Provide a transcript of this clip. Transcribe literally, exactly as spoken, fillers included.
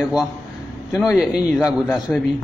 ကွာကျွန်တော်ရဲ့အင်္ကျီစကိုသာဆွဲပြီး။